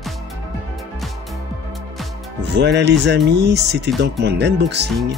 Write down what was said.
Voilà les amis, c'était donc mon unboxing.